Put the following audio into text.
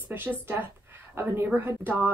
Suspicious death of a neighborhood dog.